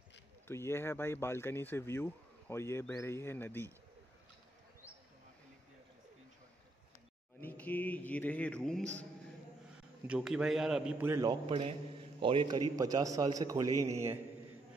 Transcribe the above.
तो ये है भाई बालकनी से व्यू और ये बह रही है नदी। पानी के ये रहे रूम्स जो कि भाई यार अभी पूरे लॉक पड़े हैं और ये करीब 50 साल से खोले ही नहीं है।